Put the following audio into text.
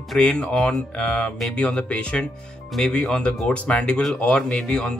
Train on maybe on the patient, maybe on the goat's mandible, or maybe on